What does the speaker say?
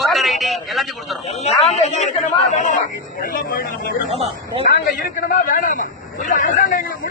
Voter ID எல்லாத்தையும் கொடுத்துறோம். நாங்க இருக்கணுமா வேணாமா? நாங்க இருக்கணுமா வேணாமா? இந்த அரசாங்கம் எங்களுக்கு.